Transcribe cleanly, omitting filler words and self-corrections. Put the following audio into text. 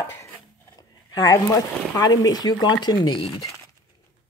However much potting mix you're going to need.